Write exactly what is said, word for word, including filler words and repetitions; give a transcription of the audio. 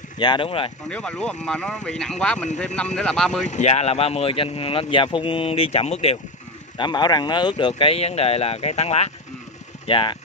Dạ đúng rồi. Còn nếu mà lúa mà nó bị nặng quá mình thêm năm nữa là ba mươi. Dạ là ba mươi cho nó và phun đi chậm ướt đều. Ừ. Đảm bảo rằng nó ướt được cái vấn đề là cái tán lá. Ừ. Dạ.